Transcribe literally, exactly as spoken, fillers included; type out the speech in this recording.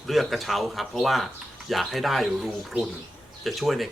เลือกกระเช้าครับ เพราะว่าอยากให้ได้รูพรุนจะช่วยใน